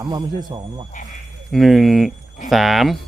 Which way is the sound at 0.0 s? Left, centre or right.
Centre.